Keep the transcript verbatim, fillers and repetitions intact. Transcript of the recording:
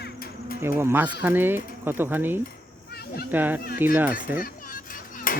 এবং মাঝখানে কতখানি একটা টিলা আছে।